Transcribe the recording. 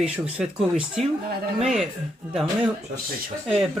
Вийшов святковий стіл. Ми